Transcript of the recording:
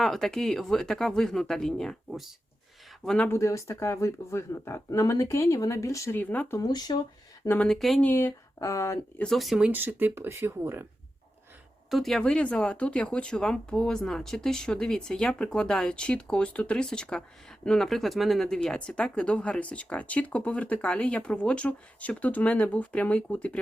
Така вигнута лінія. Ось. Вона буде ось така вигнута. На манекені вона більш рівна, тому що на манекені зовсім інший тип фігури. Тут я вирізала, тут я хочу вам позначити, що, дивіться, я прикладаю чітко ось тут рисочка, ну, наприклад, в мене на дев'ятці, так, довга рисочка. Чітко по вертикалі я проводжу, щоб тут в мене був прямий кут і